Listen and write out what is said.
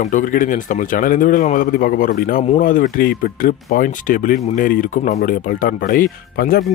To Cricket Indians Tamil channel. இந்த video நம்ம அதை பற்றி பார்க்க போகிறோம் அப்படின்னா, மூணாவது வெற்றியை பெற்று பாயிண்ட்ஸ் டேபிளில் முன்னேறி இருக்கும் நம்மளுடைய பல்டான் படை பஞ்சாப்.